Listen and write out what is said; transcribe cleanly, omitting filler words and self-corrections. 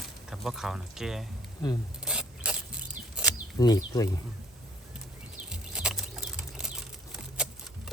ถ้าบ่เข้าน่ะแก่ หนีบด้วย